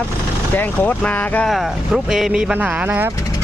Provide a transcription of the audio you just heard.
แจ้งโค้ดมาก็กรุ๊ป A มีปัญหานะครับ